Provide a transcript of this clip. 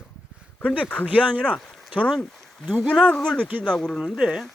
그런데 그게 아니라 저는 누구나 그걸 느낀다고 그러는데.